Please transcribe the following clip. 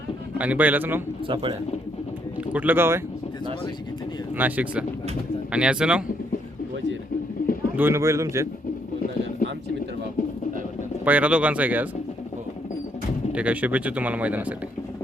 आणि बैलाचं नाव? चापड्या. कुठलं गाव आहे? नाशिकचं. आणि याचं नाव? वजीर. दोन्ही बैल तुमचे आहेत? आमचे मित्र बाबू. पैरा दोघांचा आहे का आज? हो. ठीक आहे, शुभेच्छा तुम्हाला मैदानासाठी.